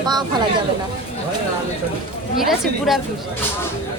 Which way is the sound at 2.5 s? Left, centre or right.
Centre.